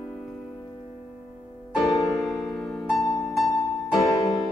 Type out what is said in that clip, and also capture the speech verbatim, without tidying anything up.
(no speech)